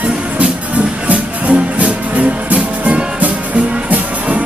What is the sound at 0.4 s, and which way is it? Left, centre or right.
Music, right.